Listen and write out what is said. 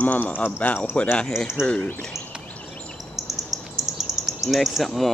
Mama about what I had heard. Next I